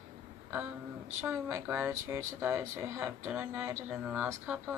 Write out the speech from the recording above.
Showing my gratitude to those who have donated in the last couple of